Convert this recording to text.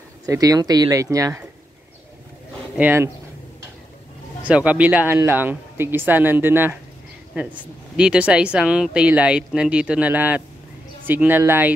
So ito yung taillight niya. Ayan. So kabilaan lang, tig-isa nandun na. Dito sa isang taillight, nandito na lahat. Signal light.